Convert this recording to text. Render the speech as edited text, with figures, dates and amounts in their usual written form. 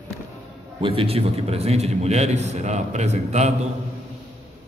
O efetivo aqui presente de mulheres será apresentado.